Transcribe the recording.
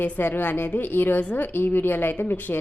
చేశారు అనేది ఈరోజు ఈ వీడియోలో అయితే మీకు షేర్.